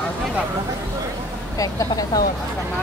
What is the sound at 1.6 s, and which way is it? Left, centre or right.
Speech, left.